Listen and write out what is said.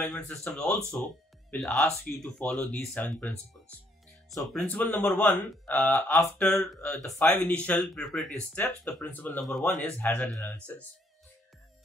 Management systems also will ask you to follow these 7 principles. So principle number 1, after the 5 initial preparatory steps, the principle number 1 is hazard analysis.